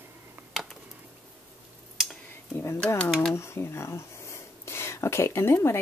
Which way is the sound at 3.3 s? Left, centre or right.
Left.